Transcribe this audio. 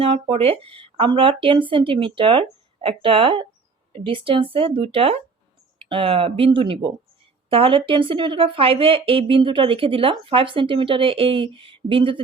নেওয়ার পরে আমরা 10 সেন্টিমিটার একটা ডিস্টেন্সে দুইটা বিন্দু নিব। তাহলে 10 সেন্টিমিটার 5-এ এই বিন্দুটা রেখে দিলাম, 5 সেন্টিমিটারে এই বিন্দুতে।